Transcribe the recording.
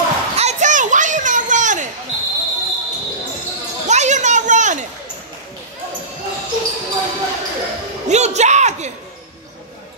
Hey, Two, why you not running? Why you not running? You jogging.